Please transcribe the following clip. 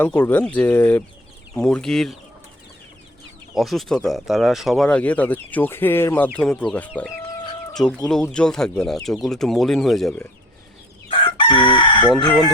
খেয়াল করবেন যে মুরগির অসুস্থতা তারা সবার আগে তাদের চোখের মাধ্যমে প্রকাশ পায়। চোখগুলো উজ্জ্বল থাকবে না, চোখগুলো একটু মলিন হয়ে যাবে, একটু বন্ধ বন্ধ।